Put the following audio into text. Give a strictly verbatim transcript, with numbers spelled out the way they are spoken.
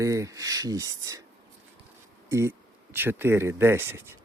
Три, шість і чотири, десять.